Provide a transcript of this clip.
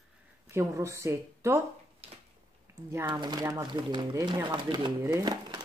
Che è un rossetto. Andiamo a vedere, andiamo a vedere.